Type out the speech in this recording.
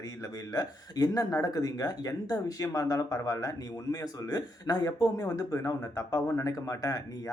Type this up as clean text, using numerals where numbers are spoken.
சரியில்லவே இல்ல. என்ன நடக்குது இங்க? எந்த விஷயமா இருந்தாலும் பரவால்ல. நீ உண்மைய சொல்லு. நான் எப்பவுமே வந்து பார்த்தீங்கன்னா உன்ன தப்பாவும் நினைக்க மாட்டேன். நீ